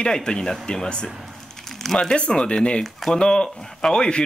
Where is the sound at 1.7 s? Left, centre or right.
Centre.